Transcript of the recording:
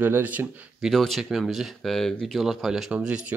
Için video çekmemizi ve videolar paylaşmamızı istiyor.